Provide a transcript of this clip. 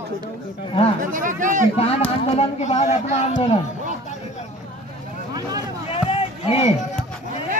हाँ, किसान आंदोलन के बाद अपना आंदोलन। ये।